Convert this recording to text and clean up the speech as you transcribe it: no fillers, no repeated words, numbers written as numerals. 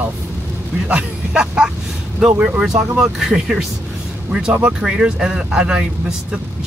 No, we're talking about creators. We were talking about creators, and I mistook.